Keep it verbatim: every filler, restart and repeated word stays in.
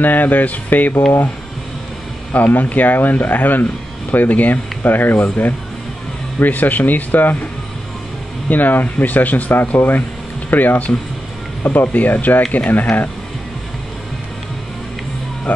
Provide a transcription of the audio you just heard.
There's Fable, uh, Monkey Island. I haven't played the game, but I heard it was good. Recessionista, you know, recession style clothing. It's pretty awesome. I bought the uh, jacket and the hat.